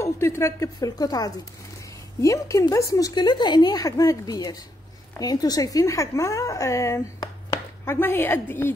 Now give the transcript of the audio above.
وبتتركب في القطعة دي. يمكن بس مشكلتها ان هي حجمها كبير، يعني انتوا شايفين حجمها، حجمها هي قد ايدي.